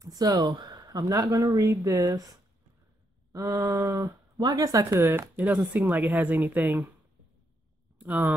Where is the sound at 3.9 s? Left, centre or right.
Right.